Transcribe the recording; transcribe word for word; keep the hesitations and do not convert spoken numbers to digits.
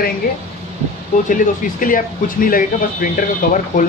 करेंगे। तो चलिए दोस्तों, इसके लिए आप कुछ नहीं लगेगा, बस प्रिंटर का कवर खोलना।